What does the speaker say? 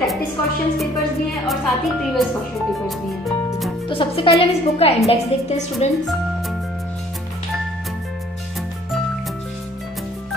Practice question papers भी हैं और साथ ही previous question papers भी हैं। तो सबसे पहले हम इस बुक का इंडेक्स देखते हैं स्टूडेंट्स।